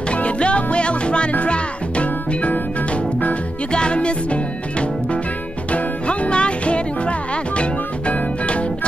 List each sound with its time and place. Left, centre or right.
0.1 s music: left
3.7 s music: left